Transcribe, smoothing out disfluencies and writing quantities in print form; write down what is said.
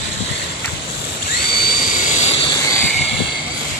(no speech)